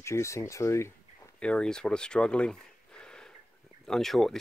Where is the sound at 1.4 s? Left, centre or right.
Centre.